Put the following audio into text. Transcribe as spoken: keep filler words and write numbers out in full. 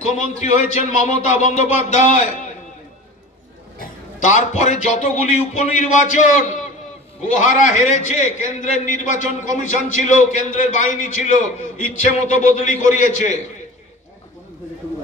মুখ্যমন্ত্রী হয়েছেন মমতা বন্দ্যোপাধ্যায়। তারপরে যতগুলি উপনির্বাচন, গোহারা হেরেছে, কেন্দ্রের নির্বাচন কমিশন ছিল, কেন্দ্রের বাহিনী ছিল, ইচ্ছে মতো বদলি করিয়েছে।